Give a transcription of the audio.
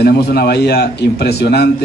Tenemos una bahía impresionante.